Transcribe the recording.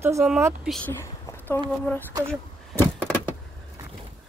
Это за надписи, потом вам расскажу.